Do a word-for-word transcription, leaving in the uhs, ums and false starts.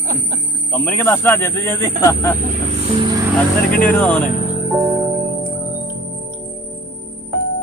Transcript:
കമ്പനിക്ക് നഷ്ടാ. ചെത്തി ചെത്തി അടുത്തെടുക്കേണ്ടി വരും തോന്നണേ.